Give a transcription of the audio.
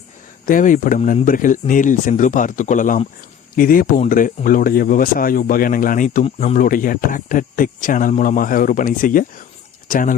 தேவைப்படும் நண்பர்கள் நேரில் சென்று பார்த்து கொள்ளலாம். இதே போன்று உங்களுடைய விவசாய உபகரணங்கள் அனைத்தும் நம்மளுடைய tractor tech channel மூலமாக விற்பனை செய்ய சேனல்.